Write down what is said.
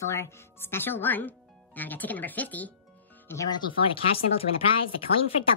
For special one, and I've got ticket number 50. And here we're looking for the cash symbol to win the prize, the coin for double.